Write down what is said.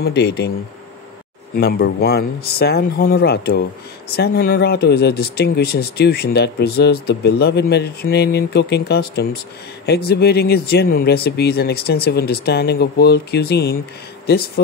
Accommodating. Number 1. San Honorato. San Honorato is a distinguished institution that preserves the beloved Mediterranean cooking customs, exhibiting its genuine recipes and extensive understanding of world cuisine. This